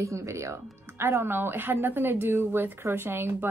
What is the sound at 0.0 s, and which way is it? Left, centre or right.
A woman's voice, right.